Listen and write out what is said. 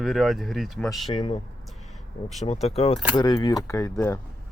Перевірять, гріть машину. В общем, така от перевірка йде.